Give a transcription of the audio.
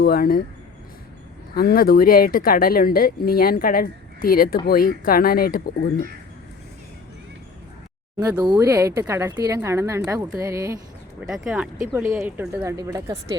ആണ്. അങ്ങ് ദൂരെയായിട്ട് കടലുണ്ട്. ഇനി ഞാൻ കടൽ തീരത്ത് പോയി കാണാനായിട്ട് പോകുന്നു. അങ്ങ് ദൂരെയായിട്ട് കടൽ തീരം കാണുന്നുണ്ടോ കൂട്ടുകാരെ? ഇവിടെയൊക്കെ അടിപൊളിയായിട്ടുണ്ട്. കണ്ട് ഇവിടെയൊക്കെ.